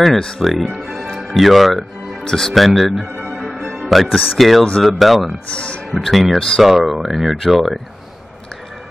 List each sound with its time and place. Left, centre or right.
0.4 s speech: centre
0.8 s music: centre
2.2 s speech: centre
2.5 s speech: centre
3.3 s music: centre
4.8 s speech: centre